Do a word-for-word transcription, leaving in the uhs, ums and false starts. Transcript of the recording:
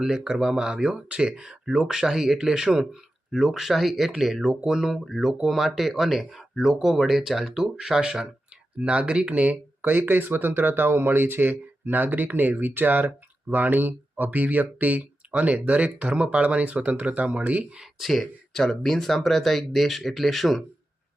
ઉલ્લેખ કરવામાં આવ્યો છે. લોકશાહી એટલે શું? લોકશાહી એટલે લોકોનું, લોકો માટે અને લોકો વડે ચાલતું શાસન. નાગરિકને કઈ કઈ સ્વતંત્રતાઓ મળી છે? નાગરિકને વિચાર, વાણી, અભિવ્યક્તિ અને દરેક ધર્મ પાળવાની સ્વતંત્રતા મળી છે. ચાલો, બિન સાંપ્રદાયિક દેશ એટલે શું?